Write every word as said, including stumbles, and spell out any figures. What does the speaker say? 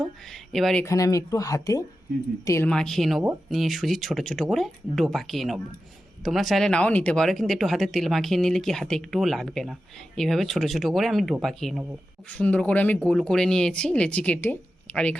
এবার এখানে আমি একটু হাতে তেল মাখিয়ে নেবো, নিয়ে সুজির ছোটো ছোটো করে ডো পাকিয়ে নেবো। তোমরা চাইলে নাও নিতে পারো, কিন্তু একটু হাতে তেল মাখিয়ে নিলে কি হাতে একটুও লাগবে না। এইভাবে ছোটো ছোটো করে আমি ডো পাকিয়ে নেবো। খুব সুন্দর করে আমি গোল করে নিয়েছি লেচি কেটে। আর এখানে।